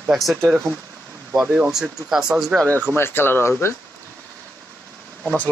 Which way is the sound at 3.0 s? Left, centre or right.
Left.